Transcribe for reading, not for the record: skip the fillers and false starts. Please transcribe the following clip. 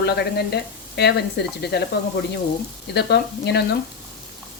ഉരുളക്കിഴങ്ങിന്റെ വേവനുസരിച്ചിട്ട് ചിലപ്പോൾ അങ്ങ് പൊടിഞ്ഞു പോകും. ഇതിപ്പം ഇങ്ങനൊന്നും.